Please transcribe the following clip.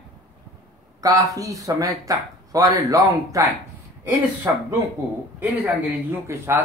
काफी समय तक, for a long time. इन शब्दों को इन अंग्रेजियों के साथ।